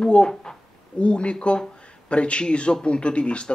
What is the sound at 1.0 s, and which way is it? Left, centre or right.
Speech, left.